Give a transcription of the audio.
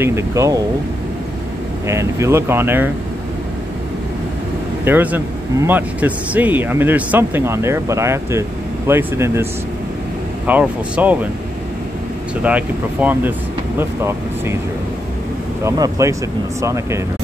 The gold, and if you look on there, there isn't much to see. I mean, there's something on there, but I have to place it in this powerful solvent so that I can perform this lift-off procedure. So I'm going to place it in the sonicator.